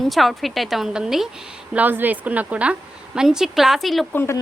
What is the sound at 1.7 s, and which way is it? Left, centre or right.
Speech, right.